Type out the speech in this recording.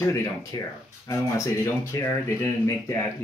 Sure they don't care. I don't want to say they don't care. They didn't make that.